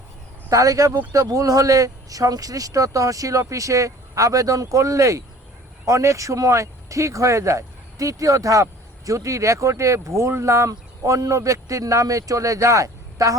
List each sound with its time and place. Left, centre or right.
0.5 s speech: right